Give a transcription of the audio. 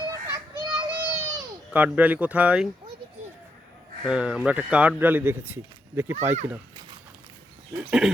কাঠবিড়ালি কোথায়? হ্যাঁ, আমরা একটা কাঠবিড়ালি দেখেছি, দেখি পাই কিনা।